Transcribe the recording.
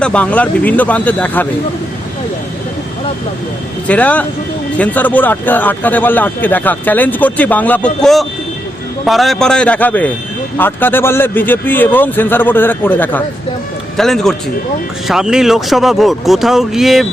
বাংলার বিভিন্ন প্রান্তে দেখাবে, সেটা সেন্সর বোর্ড আটকাতে পারলে আটকে দেখা। চ্যালেঞ্জ করছি, বাংলা পক্ষ পাড়ায় পাড়ায় দেখাবে, আটকাতে পারলে বিজেপি এবং সেন্সর বোর্ড সেটা করে দেখা, চ্যালেঞ্জ করছি। সামনেই লোকসভা ভোট, কোথাও গিয়ে।